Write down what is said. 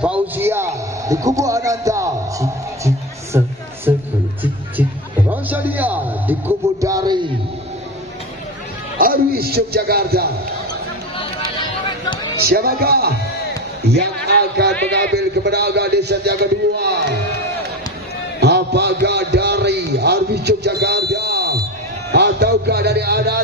Fauzia di kubu Ananta, Rosalia di kubu dari Arwis Yogyakarta. Siapakah yang akan mengambil kemenangan di set yang kedua? Apakah dari Arwis Yogyakarta ataukah dari Ananta?